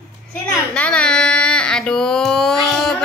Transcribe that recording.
Nana, aduh.